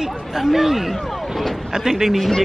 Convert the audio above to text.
I mean, I think they need.